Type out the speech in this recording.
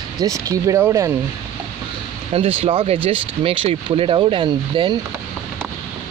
Just keep it out, and this lock, I just make sure you pull it out and then.